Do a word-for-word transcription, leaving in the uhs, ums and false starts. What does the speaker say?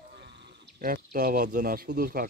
একটা বাজছে না, শুধু।